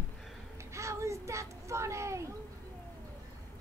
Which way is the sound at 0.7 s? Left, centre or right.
Right.